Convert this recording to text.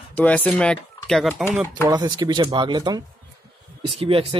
तो ऐसे मैं क्या करता हूँ, मैं थोड़ा सा इसके पीछे भाग लेता हूँ, इसकी भी एक्सरसाइज।